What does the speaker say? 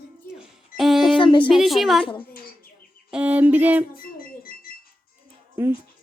Bir de şey var. Bir de.